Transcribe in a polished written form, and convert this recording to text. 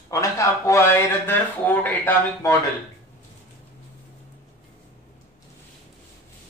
ان کان پوء آهي Rutherford atomic model.